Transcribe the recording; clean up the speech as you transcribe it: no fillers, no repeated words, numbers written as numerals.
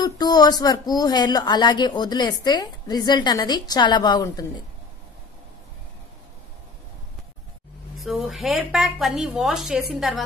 2 hours వరకు hair లో అలాగే వదిలేస్తే రిజల్ట్ అనేది చాలా బాగుంటుంది. So hair pack అన్ని వాష్ చేసిన తర్వాత.